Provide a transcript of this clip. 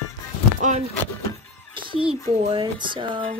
On keyboard, so.